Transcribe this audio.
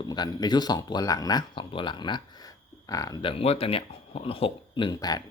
เหมือนกันในชุด2ตัวหลังนะ2ตัวหลังนะ เดี๋ยวงวดตอนเนี้ย618